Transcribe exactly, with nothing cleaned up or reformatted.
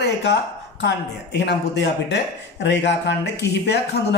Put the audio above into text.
රේඛා ඛණ්ඩය. එහෙනම් පුතේ අපිට රේඛා ඛණ්ඩ කිහිපයක් හඳුනා